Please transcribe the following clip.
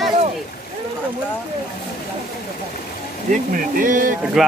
एक मिनिट, एक.